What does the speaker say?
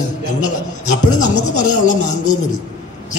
നമ്മുടെ അപ്പോഴും നമുക്ക് പറയാനുള്ള മാങ്കോമരി.